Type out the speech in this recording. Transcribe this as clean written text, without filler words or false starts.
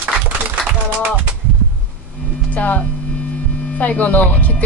そしたらじゃあ最後の曲。